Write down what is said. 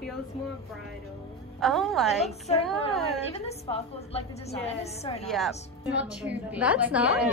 Feels more bridal. Oh my It looks so good. God. Even the sparkles, like the design is so nice. Not too big. That's nice.